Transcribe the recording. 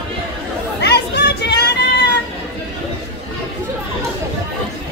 Let's go, Gianna!